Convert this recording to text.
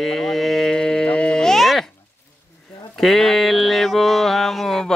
खेल लेबो हम।